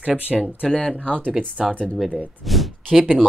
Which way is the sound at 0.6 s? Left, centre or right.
Centre.